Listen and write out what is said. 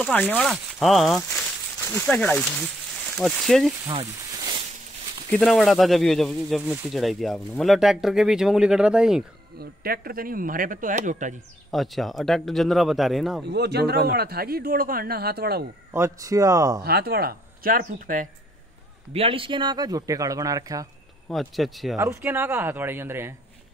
काटने वाला। हाँ। उसका चढ़ाई थी जी। अच्छा जी। हाँ जी। कितना बड़ा था जब मिट्टी चढ़ाई थी आपने? मतलब ट्रैक्टर के बीच में उंगली कट रहा था ईख? ट्रैक्टर तो नहीं, हमारे पे तो है जोटा जी। अच्छा, और ट्रैक्टर जंदरा बता रहे हैं ना आप? वो जंदरा वाला था जी, डोल का अन्ना हाथ वाला वो। अच्छा। हाथ वाला 4 फुट पे 42 के ना का जोटे काड़ बना रखा। अच्छा। और उसके ना का हाथ वाले जंदरे हैं।